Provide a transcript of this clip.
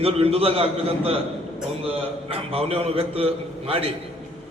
ವಿಂಡೋದಾಗ ಆಗ್ಬೇಕಂತ ಒಂದು ಭಾವನೆಯನ್ನು ವ್ಯಕ್ತ ಮಾಡಿ.